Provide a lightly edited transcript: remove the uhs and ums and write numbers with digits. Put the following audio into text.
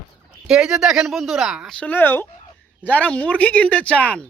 এই যে দেখেন বন্ধুরা, আসলেও যারা মুরগি কিনতে চান।